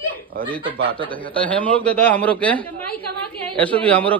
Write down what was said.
अरे तो बाटत है तो हम लोग दे दा हमरो के। माई कमा के आई। ऐसे भी हमरो।